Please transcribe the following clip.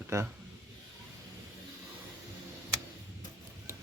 Sudah.